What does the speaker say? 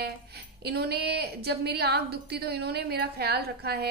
इन्होंने जब मेरी आंख दुखती तो इन्होंने मेरा ख्याल रखा है।